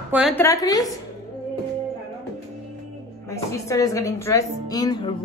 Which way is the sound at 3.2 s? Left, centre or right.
Centre.